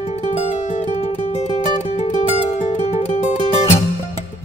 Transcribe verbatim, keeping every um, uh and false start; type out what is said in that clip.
(no speech)